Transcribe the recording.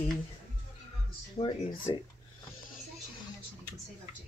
Where is it?